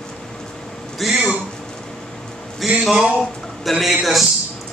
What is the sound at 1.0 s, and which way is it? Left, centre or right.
Speech, centre.